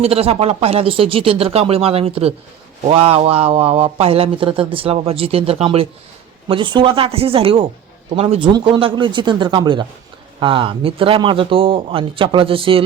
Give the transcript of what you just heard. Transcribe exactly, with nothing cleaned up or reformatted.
मित्र सापडला पहिला दिसतोय जितेंद्र कांबळे, माझा मित्र. वा वा वा वा, पहिला मित्र तर दिसला बाबा जितेंद्र कांबळे. म्हणजे सुरुवात आताशीच झाली हो. तुम्हाला मी झूम करून दाखवलो जितेंद्र कांबळेला. हा मित्र आहे माझा तो. आणि चपलाचं सेल.